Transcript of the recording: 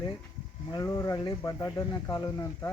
ಮಳ್ಳೂರಹಳ್ಳಿ ಬಡ್ಡಡ್ಡನ colony ಅಂತ.